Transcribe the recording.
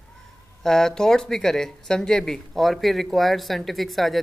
Thoughts भी करे, समझे भी, और फिर रिक्वायर्ड साइंटिफिक्स आ जाती।